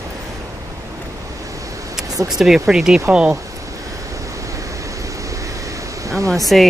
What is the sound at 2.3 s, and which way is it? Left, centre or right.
Speech, centre.